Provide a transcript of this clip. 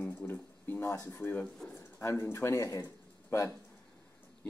Would have been nice if we were 120 ahead, but.